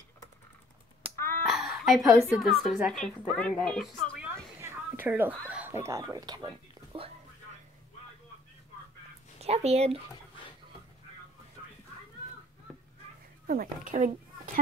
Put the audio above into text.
I posted this, but it's actually from the internet. It's just a turtle. Oh my god, where'd Kevin go? Kevin. Oh my god, Kevin.